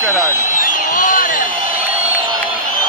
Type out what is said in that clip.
Caralho.